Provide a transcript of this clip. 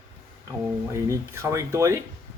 เอาไอ้นี่เข้าไปอีกตัวดิ